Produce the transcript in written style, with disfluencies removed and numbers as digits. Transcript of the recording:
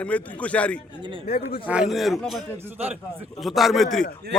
మేస్త్రి ఇంకోసారి ఇంజనీరు సుతారు మేస్త్రి.